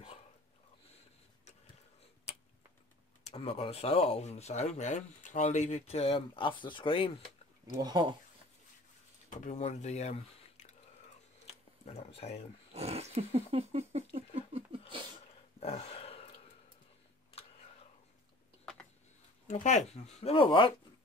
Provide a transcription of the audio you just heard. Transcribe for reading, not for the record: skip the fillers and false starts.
I'm not going to say what I was going to say, man. I'll leave it off the screen. What? Probably one of the, I'm not saying. Okay, they're alright.